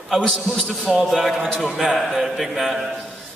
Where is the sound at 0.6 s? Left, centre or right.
Centre.